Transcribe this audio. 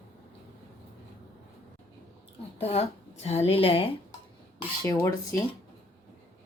आता झालेलं आहे शेवटची.